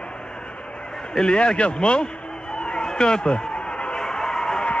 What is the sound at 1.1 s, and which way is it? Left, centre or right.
Speech, left.